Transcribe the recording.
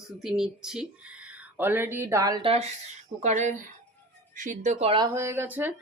প্রস্তুতি নিচ্ছি। অলরেডি ডালটা কুকারে সিদ্ধ করা হয়ে গেছে।